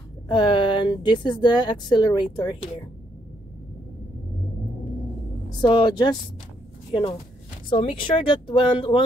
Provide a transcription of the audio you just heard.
And this is the accelerator here. So just, you know, so make sure that when